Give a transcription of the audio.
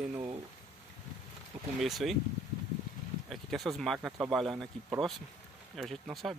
No começo aí, é que tem essas máquinas trabalhando aqui próximo e a gente não sabe.